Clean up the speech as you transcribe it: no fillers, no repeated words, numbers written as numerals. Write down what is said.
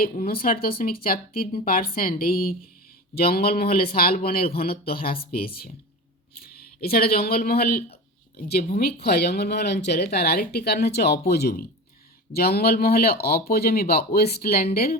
59.43% এই জঙ্গলমহলে শালবনের ঘনত্ব হ্রাস পেয়েছে। এছাড়া জঙ্গলমহল যে ভূমিক্ষয় জঙ্গলমহল অঞ্চলে, তার আরেকটি কারণ হচ্ছে অপজমি। জঙ্গলমহলে অপজমি বা ওয়েস্টল্যান্ডের